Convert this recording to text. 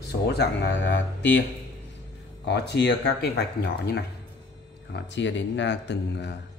Số dạng tia có chia các cái vạch nhỏ như này, họ chia đến từng.